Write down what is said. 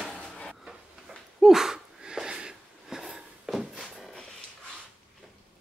Whew.